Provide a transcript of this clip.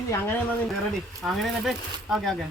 അങ്ങനെ റെഡി. അങ്ങനെ എന്നിട്ട് ഓക്കെ ഓക്കെ.